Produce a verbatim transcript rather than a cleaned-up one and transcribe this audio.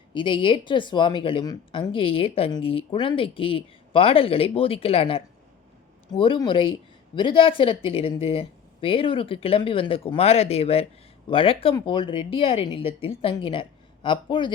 இதை ஏற்ற சுவாமிகளும் அங்கேயே தங்கி குழந்தைக்கு பாடல்களை போதிக்கலானார். ஒரு முறை விருதாச்சலத்திலிருந்து பேரூருக்கு கிளம்பி வந்த குமாரதேவர் வழக்கம் போல் ரெட்டியாரின் இல்லத்தில் தங்கினார். அப்பொழுது.